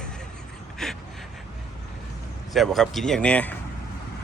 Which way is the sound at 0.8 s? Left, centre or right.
Centre.